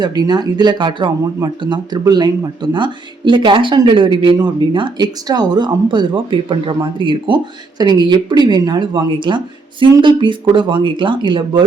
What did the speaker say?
அப்படின்னா இதில் காட்டுற அமௌண்ட் மட்டும்தான், 999 மட்டும்தான். இல்லை cash on delivery வேணும் அப்படின்னா எக்ஸ்ட்ரா ஒரு 50 ரூபா பே பண்ணுற மாதிரி இருக்கும். ஸோ நீங்கள் எப்படி வேணாலும் வாங்கிக்கலாம். சிங்கிள் பீஸ் கூட வாங்கிக்கலாம், இல்லை.